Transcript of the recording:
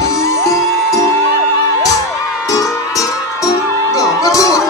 No, ma come?